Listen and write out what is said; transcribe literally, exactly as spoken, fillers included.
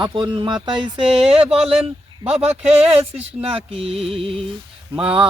আপন মাতাই সে বলেন, বাবা খেয়েছিস নাকি? মা।